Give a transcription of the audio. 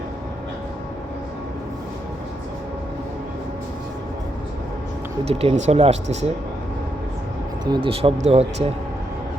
ওই যে ট্রেন চলে আসতেছে, ইতিমধ্যে শব্দ হচ্ছে।